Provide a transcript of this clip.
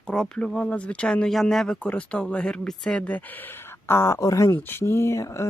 Окроплювала. Звичайно, я не використовувала гербіциди, а органічні.